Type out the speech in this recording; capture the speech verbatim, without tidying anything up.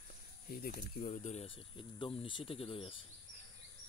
এই দেখেন কিভাবে ধরে আছে, একদম নিচে থেকে ধরে আছে।